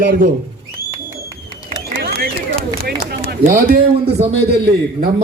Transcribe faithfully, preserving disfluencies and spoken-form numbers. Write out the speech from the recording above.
ಎಲ್ಲರಿಗೂ. ಯಾವುದೇ ಒಂದು ಸಮಯದಲ್ಲಿ ನಮ್ಮ.